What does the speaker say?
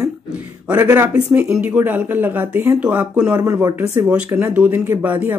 और अगर आप इसमें इंडिगो डालकर लगाते हैं तो आपको नॉर्मल वाटर से वॉश करना है, 2 दिन के बाद ही।